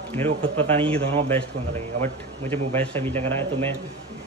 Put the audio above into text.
मेरे को खुद पता नहीं कि दोनों बेस्ट कौन सा लगेगा, बट मुझे वो बेस्ट अभी लग रहा है, तो मैं।